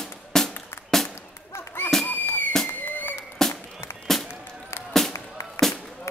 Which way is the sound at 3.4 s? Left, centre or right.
Centre.